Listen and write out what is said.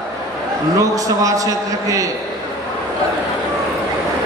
लोकसभा क्षेत्र के।